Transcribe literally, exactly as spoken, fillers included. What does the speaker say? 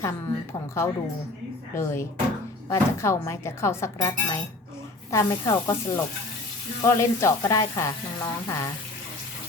ทำของเขาดูเลย ว่าจะเข้าไหมจะเข้าสักรัดไหม ถ้าไม่เข้าก็สลบ ก็เล่นเจาะก็ได้ค่ะ น้องๆค่ะ